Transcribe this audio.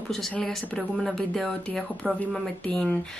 Που σας έλεγα σε προηγούμενα βίντεο ότι έχω πρόβλημα με την